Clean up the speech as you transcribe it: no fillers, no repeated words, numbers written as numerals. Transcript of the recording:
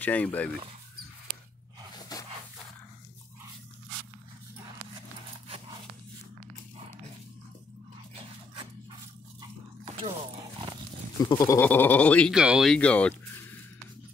Chain, baby. Oh, he going.